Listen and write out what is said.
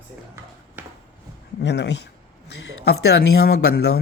Yan na eh. After aniha magbanlaw.